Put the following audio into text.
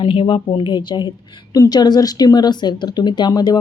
आणि हे वाफवून घ्यायचे आहेत. तुमच्याकडे जर स्टीमर असेल तर तुम्ही त्यामध्ये.